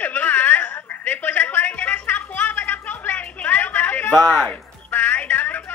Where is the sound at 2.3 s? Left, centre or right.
Left.